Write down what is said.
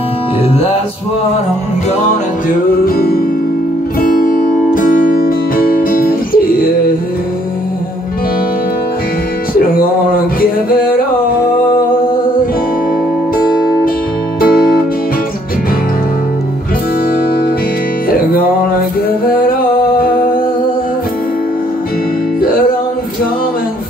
Yeah, that's what I'm gonna do. Yeah. Said I'm gonna give it all. Yeah, I'm gonna give it all. That I'm coming.